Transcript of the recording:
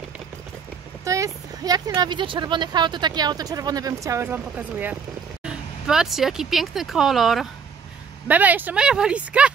To jest, jak nienawidzę czerwonych aut, to takie auto czerwone bym chciała, już wam pokazuję. Patrzcie, jaki piękny kolor. Bebe, jeszcze moja walizka.